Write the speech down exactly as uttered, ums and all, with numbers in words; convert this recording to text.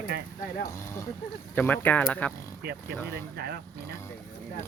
ได้แล้ว จะมัดก้าแล้วครับ เสียบเสียบนี่เลยมีสายป่ะมีนะ